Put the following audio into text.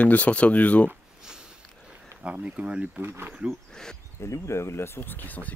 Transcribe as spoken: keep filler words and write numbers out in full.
Viens de sortir du zoo. Armé comme à l'époque du clos. Elle est où la, la source qui est censée